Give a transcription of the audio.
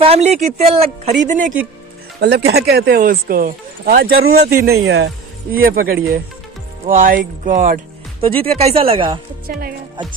Family की तेल खरीदने की मतलब क्या कहते हैं उसको, जरूरत ही नहीं है। ये पकड़िए। My God, तो जीत के कैसा लगा? अच्छा लगा।